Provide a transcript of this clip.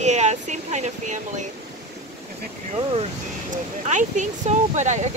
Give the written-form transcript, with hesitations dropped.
Yeah, same kind of family. Is he pure or is he mixed? I think so, but I